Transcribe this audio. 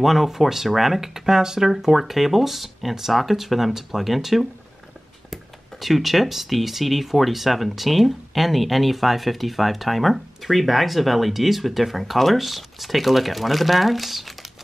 104 ceramic capacitor, 4 cables and sockets for them to plug into, 2 chips, the CD4017 and the NE555 timer, 3 bags of LEDs with different colors. Let's take a look at one of the bags.